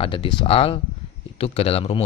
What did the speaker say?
Ada di soal itu ke dalam rumus.